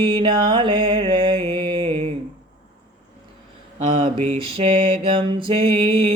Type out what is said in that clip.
അഭിഷേകം.